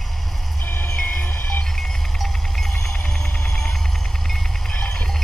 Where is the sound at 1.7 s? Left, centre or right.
Centre.